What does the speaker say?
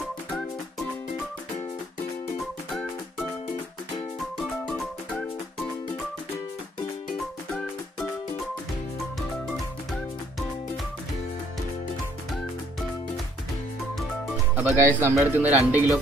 അപ്പോൾ ഗൈസ്, നമ്മുടെ അടുത്ത് ഇന്ന് 2 കിലോ.